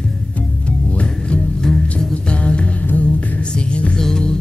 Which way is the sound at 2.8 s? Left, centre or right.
Left.